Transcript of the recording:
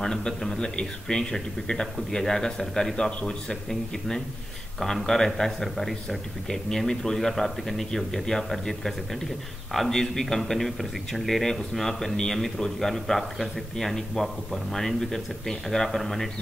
प्रमाण पत्र मतलब एक्सपीरियंस सर्टिफिकेट आपको दिया जाएगा सरकारी। तो आप सोच सकते हैं कि कितने काम का रहता है सरकारी सर्टिफिकेट। नियमित रोजगार प्राप्त करने की योग्यता आप अर्जित कर सकते हैं, ठीक है। आप जिस भी कंपनी में प्रशिक्षण ले रहे हैं उसमें आप नियमित रोजगार भी प्राप्त कर सकते हैं, यानी कि वो आपको परमानेंट भी कर सकते हैं। अगर आप परमानेंट